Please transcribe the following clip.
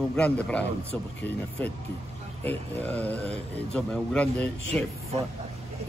Un grande pranzo, perché in effetti insomma, è un grande chef.